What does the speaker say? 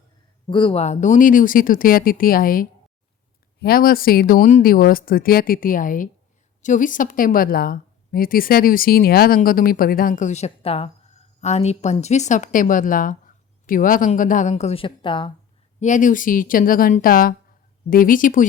गुरुवार दोन्ही दिवशी तृतीया तिथी आहे. ह्या वर्षी 2 दिवस तृतीया तिथी आहे. 24 सप्टेंबरला म्हणजे तिसऱ्या दिवशी निळा रंग तुम्ही परिधान करू शकता आणि 25 सप्टेंबरला पिवळा रंग धारण करू शकता. या दिवशी चंद्रघंटा देवीची पूजा.